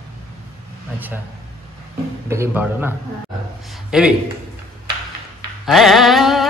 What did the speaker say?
अच्छा, baking powder ना। Baby.